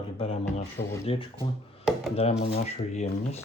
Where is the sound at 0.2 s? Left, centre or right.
Centre.